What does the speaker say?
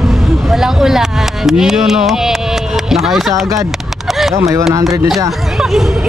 Walang ulan. Yun oh. Nakaisa agad. Oh, may 100 na siya.